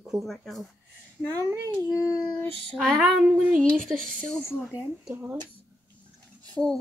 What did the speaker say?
Cool right now. Now I'm gonna use I am gonna use the silver again. Stars. For.